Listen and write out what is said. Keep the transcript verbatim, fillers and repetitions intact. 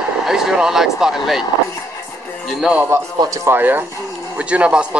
I usually don't like starting late. You know about Spotify, yeah? What do you know about Spotify?